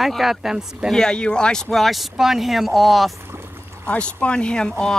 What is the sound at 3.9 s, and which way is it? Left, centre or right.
Speech, left.